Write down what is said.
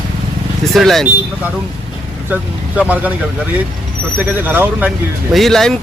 तिसरी लाईन पूर्ण काढून दुसऱ्या दुसऱ्या मार्गाने घ्यावी, कारण हे प्रत्येकाच्या घरावरून लाईन गेलेली आहे. मग ही लाईन.